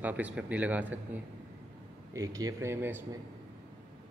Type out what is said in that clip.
आप इसमें अपनी लगा सकती हैं। एक ये फ्रेम है इसमें।